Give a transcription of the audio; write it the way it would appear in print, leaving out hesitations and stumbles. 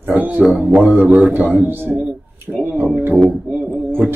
That's one of the rare times I was told, put